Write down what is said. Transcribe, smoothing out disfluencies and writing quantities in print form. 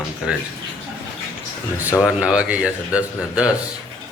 કરે છે અને સવારના વાગી ગયા છે 10:10.